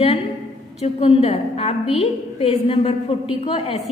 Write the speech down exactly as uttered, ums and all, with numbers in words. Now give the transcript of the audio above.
चुकंदर। आप भी page number forty को ऐसी।